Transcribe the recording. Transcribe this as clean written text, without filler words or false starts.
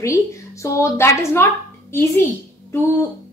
So that is not easy to